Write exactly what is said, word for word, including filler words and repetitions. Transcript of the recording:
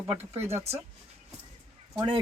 দোপাট্টা পেয়ে যাচ্ছে অনেক।